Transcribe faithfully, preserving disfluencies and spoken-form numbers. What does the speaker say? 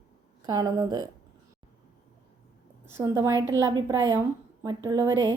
കാണുന്നത്. സ്വന്തമായിട്ടുള്ള അഭിപ്രായം മറ്റുള്ളവരെ.